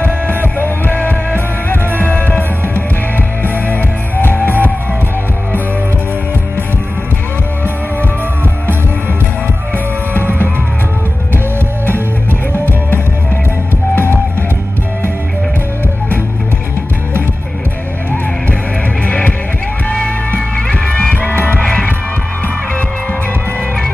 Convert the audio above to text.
तुम्हें।